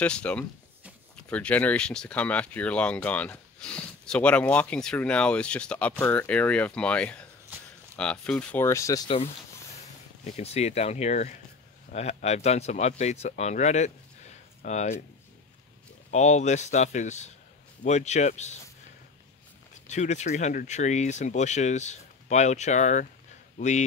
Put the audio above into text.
System for generations to come after you're long gone. So what I'm walking through now is just the upper area of my food forest system. You can see it down here. I've done some updates on Reddit. All this stuff is wood chips, 200 to 300 trees and bushes, biochar, leaves.